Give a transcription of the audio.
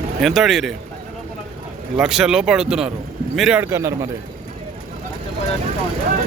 ఎంత అడిగిరి? లక్ష లోపు అడుగుతున్నారు. మీరే అడుగుతున్నారు మరి?